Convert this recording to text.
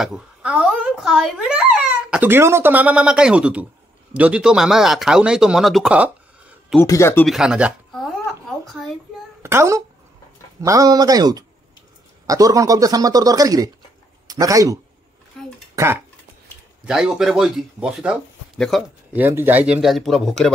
ଆଉ ମୁଁ ଖାଇବି ନା। ଆଉ ତୁ ଗିଳୁନୁ, ତୋ ମାମା ମାମା କାହିଁ ହଉଛୁ ତୁ? ଯଦି ତୋ ମାମା ଖାଉ ନାହିଁ, ତୋ ମନ ଦୁଃଖ, ତୁ ଉଠି ଯା, ତୁ ବି ଖାନା ଯା। ହଁ, ଆଉ ଖାଇବି ନା। ଖାଉନୁ, ମାମା ମାମା କାହିଁ ହଉଛୁ? ଆଉ ତୋର କ'ଣ କବିତା ସାନମା ତୋର ଦରକାର କିରେ? ନା ଖାଇବୁ? ଖା। ଯାଇ ଉପରେ ବଇଛି, ବସିଥାଉ। ଦେଖ, ଏମିତି ଯାଇ ଯେମିତି ଆଜି ପୁରା ଭୋକରେ।